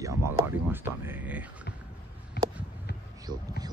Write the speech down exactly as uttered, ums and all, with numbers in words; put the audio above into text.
山がありましたね。ひょ